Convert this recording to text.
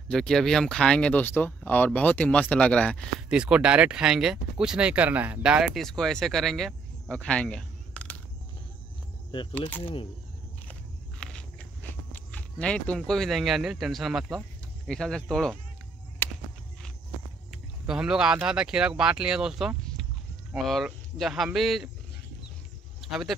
जो कि अभी हम खाएंगे दोस्तों, और बहुत ही मस्त लग रहा है। तो इसको डायरेक्ट खाएंगे, कुछ नहीं करना है, डायरेक्ट इसको ऐसे करेंगे और खाएंगे। नहीं तुमको भी देंगे अनिल, टेंशन मत लो, इसे से तोड़ो। तो हम लोग आधा आधा खीरा को बांट लिए दोस्तों। और जब हम भी अभी तो।